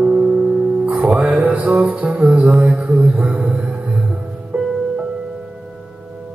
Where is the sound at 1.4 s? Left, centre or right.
Right.